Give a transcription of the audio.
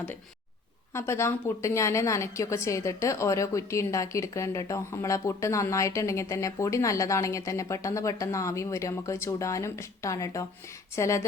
അപ്പോൾ ഇതാ പുട്ട് ഞാൻ നനയ്ക്കുകയൊക്കെ ചെയ്തിട്ട് ഓരോ കുറ്റി ഉണ്ടാക്കി എടുക്കുന്നുണ്ട് കേട്ടോ. നമ്മളെ പുട്ട് നന്നായിട്ടുണ്ടെങ്കിൽ തന്നെ, പൊടി നല്ലതാണെങ്കിൽ തന്നെ പെട്ടെന്ന് പെട്ടെന്ന് ആവിയും വരും. നമുക്ക് ചൂടാനും ഇഷ്ടമാണ് കേട്ടോ. ചിലത്.